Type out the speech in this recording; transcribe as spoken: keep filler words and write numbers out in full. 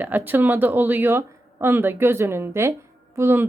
Açılma da oluyor. Onu da göz önünde bulundurun.